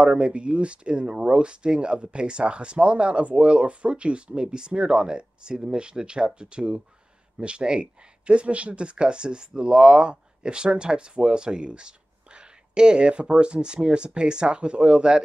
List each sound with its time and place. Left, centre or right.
0.0 s speech: right